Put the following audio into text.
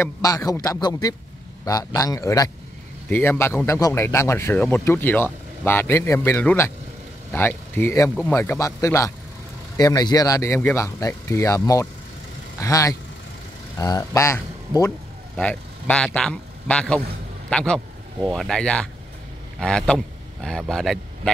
Em 3080 tiếp và đang ở đây. Thì em 3080 này đang còn sửa một chút gì đó. Và đến em Belarus này. Đấy, thì em cũng mời các bác, tức là em này chia ra để em kia vào. Đấy, thì 1 2 3 4 đấy, 38 30 80 của đại gia Tông và đại.